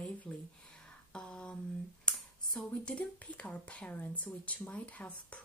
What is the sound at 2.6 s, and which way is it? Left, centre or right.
Speech, centre.